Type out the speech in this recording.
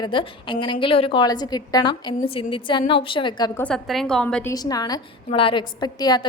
എങ്ങനെങ്കിലും ഒരു കോളേജ് കിട്ടണം എന്ന് ചിന്തിച്ച് തന്നെ ഓപ്ഷൻ വെക്കുക. Because അത്രയും കോമ്പറ്റീഷനാണ്, നമ്മളാരും എക്സ്പെക്റ്റ് ചെയ്യാത്ത.